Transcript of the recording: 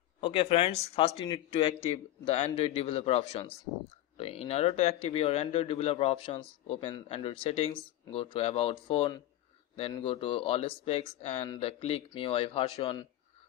Okay friends, first you need to active the Android developer options. So in order to activate your Android developer options, open Android settings, go to about phone, then go to all specs and click MIUI version.